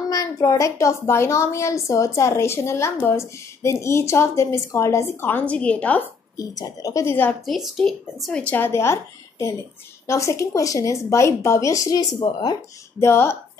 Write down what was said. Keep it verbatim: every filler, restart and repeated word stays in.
And product of binomial surds are rational numbers, then each of them is called as a conjugate of each other. Okay, these are three statements which are they are telling. Now second question is, by Bhavyashree's word, the